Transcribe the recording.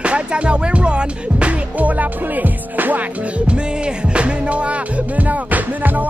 Right now we run the whole place. What? Me no.